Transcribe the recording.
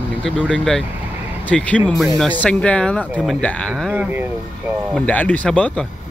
Những cái building đây thì khi mà mình sanh ra đó, thì mình đã đi xe bus rồi.